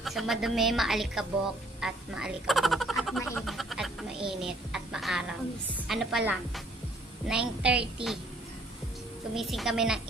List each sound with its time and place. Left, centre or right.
0.0 s a woman's voice: centre
9.3 s a woman's voice: centre